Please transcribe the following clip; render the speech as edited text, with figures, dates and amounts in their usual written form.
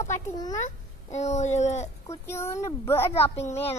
பார்த்தீங்கன்னா ஒரு குட்டியோண்டு பேர்ட் ராப்பிங்குமே.